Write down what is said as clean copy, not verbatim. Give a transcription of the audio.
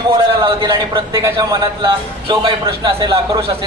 बोलायला लावतील आणि प्रत्येकाच्या मनातला जो काही प्रश्न असेल, आक्रोश असेल.